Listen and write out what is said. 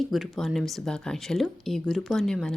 గురు పౌర్ణమి శుభాకాంక్షలు. ఈ గురు పౌర్ణమి మనం